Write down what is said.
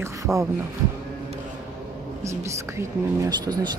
Фавнов. С бисквитными. А что значит?